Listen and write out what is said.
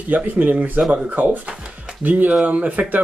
Die habe ich mir nämlich selber gekauft. Die Effekta